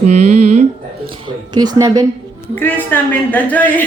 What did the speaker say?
કૃષ્ણાબેન. કૃષ્ણાબેન તો જોઈએ.